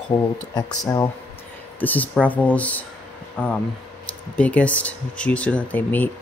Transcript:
Cold XL. This is Breville's biggest juicer that they make.